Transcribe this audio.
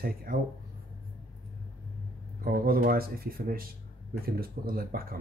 Take it out, or otherwise if you finish, we can just put the lid back on.